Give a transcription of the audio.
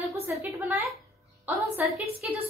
कुछ सर्किट बनाए और उन सर्किट्स के जो